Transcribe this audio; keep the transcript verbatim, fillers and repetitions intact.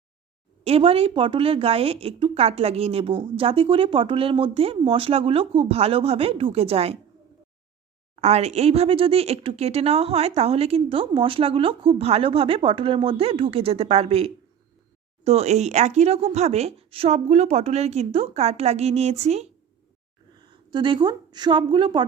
এবার এই পটলের গায়ে একটু কাট লাগিয়ে নেব, যাতে করে পটলের মধ্যে মশলাগুলো খুব ভালোভাবে ঢুকে যায়। আর এইভাবে যদি একটু কেটে নেওয়া হয় তাহলে কিন্তু মশলাগুলো খুব ভালোভাবে পটলের মধ্যে ঢুকে যেতে পারবে। তো এই একই রকমভাবে সবগুলো পটলের কিন্তু কাট লাগিয়ে নিয়েছি। তো দেখুন সবগুলো পটল।